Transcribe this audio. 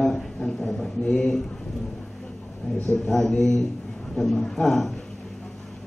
ตั้งแต่บัดนี้ ในสุดท้ายนี้อาตมาภาพ